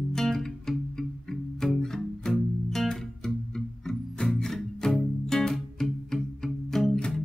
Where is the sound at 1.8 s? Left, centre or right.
Centre.